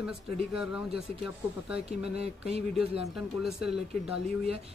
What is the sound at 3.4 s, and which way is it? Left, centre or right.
Speech, centre.